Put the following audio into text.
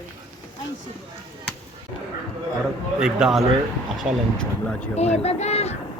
परत एकदा आलोय आशा लंच होमला जेवायला. बघा.